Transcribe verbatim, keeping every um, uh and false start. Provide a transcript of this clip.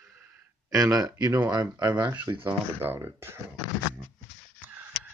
And I, you know, I've, I've actually thought about it.